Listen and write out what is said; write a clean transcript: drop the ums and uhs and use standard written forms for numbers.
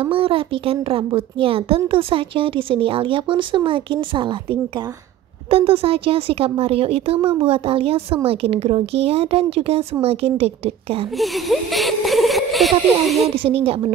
Merapikan rambutnya. Tentu saja di sini Alia pun semakin salah tingkah. Tentu saja sikap Mario itu membuat Alia semakin grogi ya dan juga semakin deg-degan. Tetapi Alia di sini nggak.